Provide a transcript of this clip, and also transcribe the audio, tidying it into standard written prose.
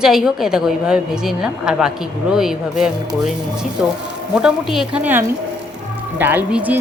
যাই হোক, এ দেখো এইভাবে ভেজে নিলাম, আর বাকিগুলো এইভাবে আমি করে নিচ্ছি। তো মোটামুটি এখানে আমি ডাল ভিজিয়ে।